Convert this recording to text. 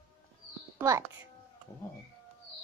What? What?